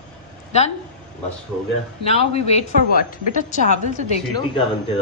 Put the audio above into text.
Done? बस हो गया। Now we wait for what? बेटा चावल तो देख लो। सीटी का।